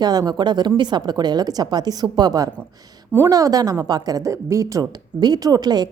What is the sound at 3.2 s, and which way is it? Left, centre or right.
A woman's voice, right.